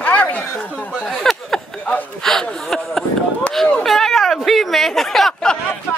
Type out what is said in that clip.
Man, I gotta pee, man.